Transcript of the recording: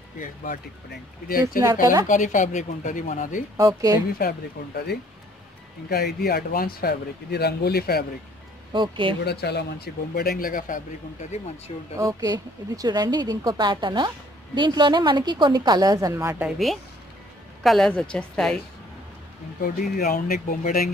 Batik print. ఇది actually Kalamkari fabric ఉంటుంది మనది. హెవీ ఫ్యాబ్రిక్ ఉంటుంది. ఇంకా ఇది అడ్వాన్స్ ఫ్యాబ్రిక్, ఇది రంగోలీ ఫ్యాబ్రిక్. ఇది కూడా చాలా మంచి బొంబడింగ్ లాగా ఫ్యాబ్రిక్ ఉంటుంది, మంచిగా ఉంటుంది. ఓకే, ఇది చూడండి, ఇది ఇంకో ప్యాటర్న్. దీంట్లోనే మనకి కొన్ని కలర్స్ అన్నమాట. ఇవి కలర్స్ వచ్చేస్తాయి. ఇంకోటి ఇది రౌండ్ నెక్ బొంబడింగ్.